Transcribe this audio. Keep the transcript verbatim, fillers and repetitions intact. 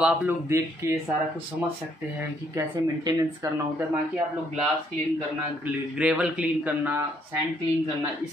आप लोग देख के सारा कुछ समझ सकते हैं कि कैसे मेंटेनेंस करना होता है। बाकी आप लोग ग्लास क्लीन करना, ग्रेवल क्लीन करना, सैंड क्लीन करना, इस।